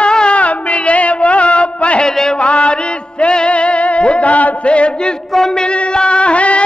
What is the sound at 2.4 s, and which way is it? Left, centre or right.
Music, left.